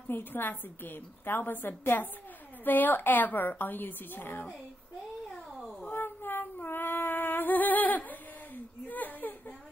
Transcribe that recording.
Classic game. That was the best fail ever on YouTube channel. What a fail! Now.